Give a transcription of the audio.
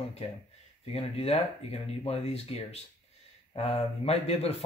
Twin cam. If you're going to do that, you're going to need one of these gears. You might be able to